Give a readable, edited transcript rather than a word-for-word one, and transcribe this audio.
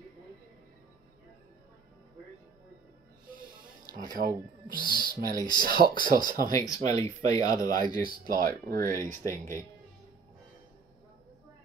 Like old smelly socks or something, smelly feet, I don't know, just like really stinky.